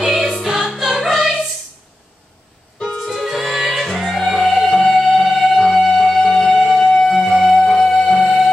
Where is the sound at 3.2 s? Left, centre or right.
Centre.